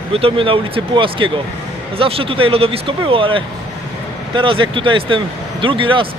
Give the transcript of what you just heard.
W Bytomiu na ulicy Pułaskiego. Zawsze tutaj lodowisko było, ale teraz jak tutaj jestem drugi raz